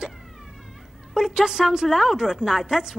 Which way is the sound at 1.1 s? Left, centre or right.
Centre.